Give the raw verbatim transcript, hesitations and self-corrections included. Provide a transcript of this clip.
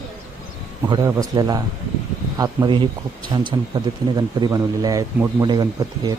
घोड्यावर बसलेला. आतमध्येही खूप छान छान पद्धतीने गणपती बनवलेले आहेत. मोठमोठे गणपती आहेत.